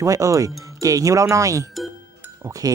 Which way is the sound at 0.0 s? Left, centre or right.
Right.